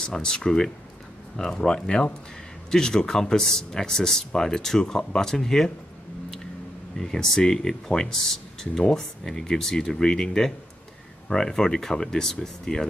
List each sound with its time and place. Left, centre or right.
0.0 s speech: centre
7.0 s speech: centre